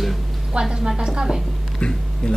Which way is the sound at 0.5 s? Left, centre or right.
Centre.